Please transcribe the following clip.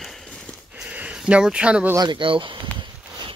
Now we're trying to let it go.